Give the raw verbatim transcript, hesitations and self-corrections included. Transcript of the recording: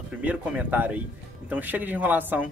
No primeiro comentário aí. Então chega de enrolação.